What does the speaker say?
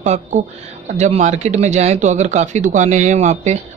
पाक को जब मार्केट में जाएं तो अगर काफ़ी दुकानें हैं वहाँ पे।